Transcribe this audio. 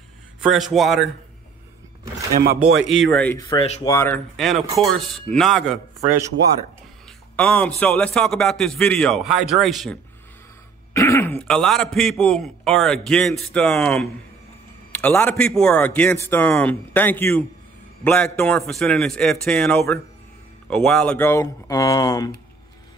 Fresh water. And my boy E-Ray, fresh water. And of course, Naga, fresh water. So let's talk about this video, hydration. A lot of people are against, thank you, Blackthorn, for sending this F10 over a while ago.